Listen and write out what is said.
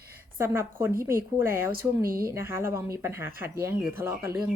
สำหรับคนที่มีคู่แล้วช่วงนี้นะคะ ระวังมีปัญหาขัดแย้งหรือทะเลาะกันเรื่อง